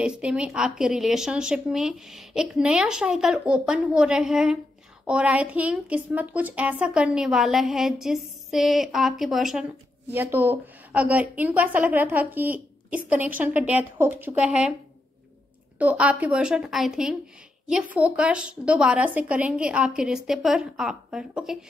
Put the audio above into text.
रिश्ते में, आपके रिलेशनशिप में एक नया साइकिल ओपन हो रहा है और I think किस्मत कुछ ऐसा करने वाला है जिससे आपके पर्सन, या तो अगर इनको ऐसा लग रहा था कि इस कनेक्शन का डेथ हो चुका है, तो आपके person I think ये फोकस दोबारा से करेंगे आपके रिश्ते पर, आप पर। ओके।